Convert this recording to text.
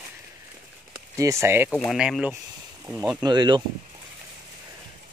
Chia sẻ cùng anh em luôn, cùng mọi người luôn.